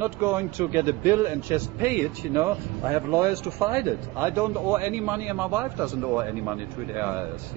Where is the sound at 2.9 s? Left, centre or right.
Right.